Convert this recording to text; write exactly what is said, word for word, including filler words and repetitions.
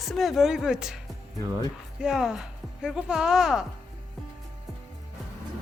Smell very good. You like? 야, 배고파.